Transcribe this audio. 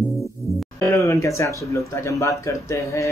Hello everyone, कैसे हैं आप सब लोग। तो आज हम बात करते हैं।